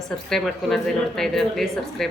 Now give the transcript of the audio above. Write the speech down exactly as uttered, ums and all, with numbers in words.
Subscribe ಮಾಡ್ಕೊಳ್ಳಾರ್ದೆ ನೋಡ್ತಾ ಇದ್ರೆ please subscribe.